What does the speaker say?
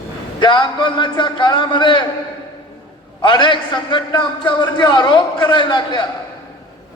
त्या आंदोलनाच्या काळामध्ये अनेक संघटना आमच्यावरती आरोप करायला लागल्या.